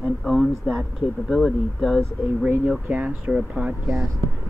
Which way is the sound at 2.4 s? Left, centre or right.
Right.